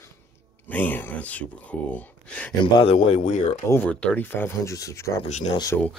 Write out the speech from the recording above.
Man, that's super cool. And by the way, we are over 3,500 subscribers now, so